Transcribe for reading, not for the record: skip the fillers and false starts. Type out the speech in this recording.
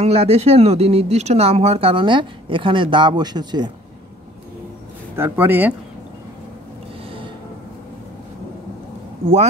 বাংলাদেশের নদী নির্দিষ্ট নাম হওয়ার কারণে এখানে দা বসেছে। তারপরে ওয়ান।